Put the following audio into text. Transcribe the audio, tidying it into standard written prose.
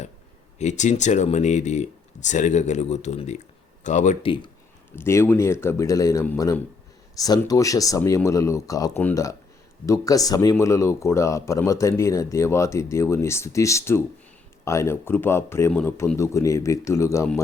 హెచ్చించడం అనేది జరగగలుగుతుంది. కాబట్టి దేవుని యొక్క బిడలైన మనం సంతోష సమయములలో కాకుండా దుఃఖ సమయములలో కూడా పరమతండ్రి అయిన దేవాతి దేవుని స్తుతిస్తూ ఆయన కృపా ప్రేమను పొందుకునే వ్యక్తులుగా.